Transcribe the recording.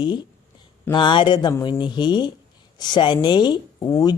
നാരദമുനിഃ ശനൈ.